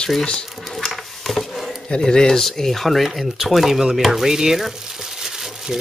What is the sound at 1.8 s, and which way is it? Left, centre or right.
Speech, left.